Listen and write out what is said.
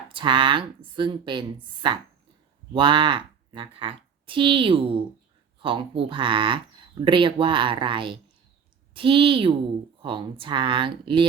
ช้างซึ่งเป็นสัตว์ ว่านะคะ ที่อยู่ของภูผาเรียกว่าอะไร ที่อยู่ของช้างเรียก